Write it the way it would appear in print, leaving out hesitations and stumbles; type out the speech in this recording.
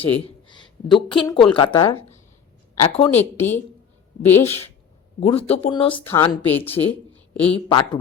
দক্ষিণ কলকাতার এখন একটি বেশ গুরুত্বপূর্ণ স্থান পেয়েছে এই পাটুলি।